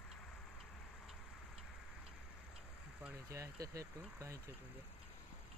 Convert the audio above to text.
પાણી જાય તો સેટું કાંઈ છેટું.